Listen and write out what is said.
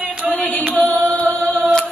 Hari.